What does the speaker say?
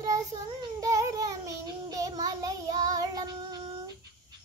സുന്ദരമെന്റെ Malayalam.